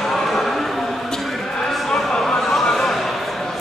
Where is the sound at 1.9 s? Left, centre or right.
Centre.